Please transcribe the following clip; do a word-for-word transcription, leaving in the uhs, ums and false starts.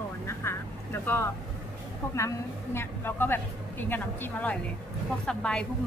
นะคะ แล้วก็ พวกน้ำเนี่ยเราก็แบบกินกับน้ำจิ้มอร่อยเลย พวกสบายพวก